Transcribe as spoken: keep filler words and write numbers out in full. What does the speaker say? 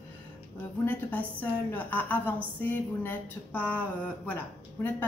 Vous n'êtes pas seul à avancer, vous n'êtes pas, euh, voilà, vous n'êtes pas